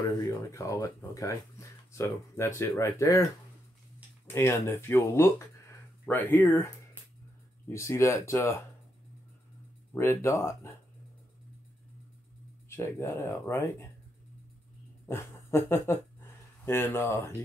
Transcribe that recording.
Whatever you want to call it. Okay, so that's it right there. And if you'll look right here, you see that red dot. Check that out, right? And you